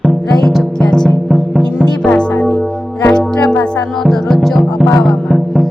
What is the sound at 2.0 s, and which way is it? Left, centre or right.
Music, centre.